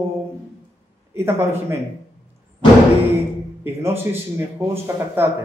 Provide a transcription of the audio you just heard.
ήταν παροχημένη. Δηλαδή η γνώση συνεχώς κατακτάται.